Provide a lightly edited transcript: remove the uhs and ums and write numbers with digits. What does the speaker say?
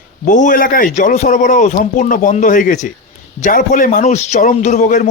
বহু এলাকায় জল সরবরাহ সম্পূর্ণ বন্ধ হয়ে গেছে, যার ফলে মানুষ চরম দুর্ভোগের।